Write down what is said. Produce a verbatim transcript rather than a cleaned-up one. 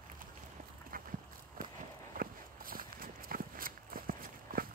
(no speech)